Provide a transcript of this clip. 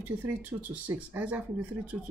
53:2-6. Isaiah 53:2.